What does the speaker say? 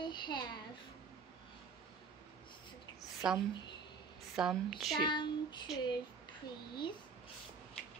Have Some cheese. Some cheese, please?